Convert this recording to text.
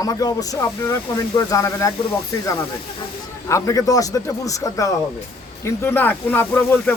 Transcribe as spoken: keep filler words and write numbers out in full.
আমাকে অবশ্যই আপনারা কমেন্ট করে জানাবেন, একবার বক্সেই জানাবেন, আপনাকে দশ হাজার টাকা পুরস্কার দেওয়া হবে। কিন্তু না, কোন আপুরা বলতে।